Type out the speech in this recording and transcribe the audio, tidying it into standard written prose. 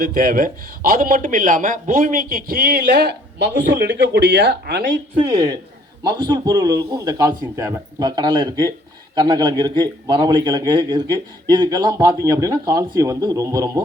தேவை. அது மட்டும் இல்லாமல் பூமிக்கு கீழே மகசூல் எடுக்கக்கூடிய அனைத்து மகசூல் பொருள்களுக்கும் இந்த கால்சியம் தேவை. இப்போ கடலை இருக்குது, கருணக்கிழங்கு இருக்குது, மரவள்ளி கிழங்கு இருக்குது. இதுக்கெல்லாம் பார்த்தீங்க அப்படின்னா கால்சியம் வந்து ரொம்ப ரொம்ப.